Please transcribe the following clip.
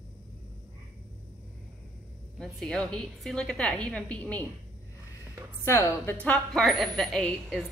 Let's see. Oh, see, look at that. He even beat me. So the top part of the 8 is